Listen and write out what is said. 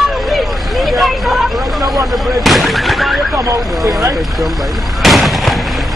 Right now on the bridge. Come out, right? Jump by.